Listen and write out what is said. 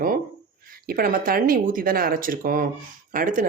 இப்போ நம்ம தண்ணி ஊற்றி தானே அரைச்சிருக்கோம். அடுத்து.